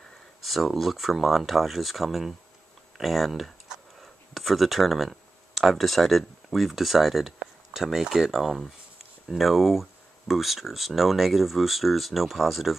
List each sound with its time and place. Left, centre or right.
0.4 s speech: centre